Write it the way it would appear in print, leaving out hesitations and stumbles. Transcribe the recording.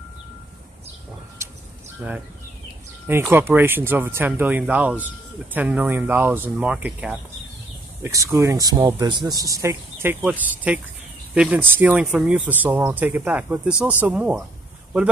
Right. Any corporations over $10 billion, $10 million in market cap, excluding small businesses, take. They've been stealing from you for so long, take it back. But there's also more. What about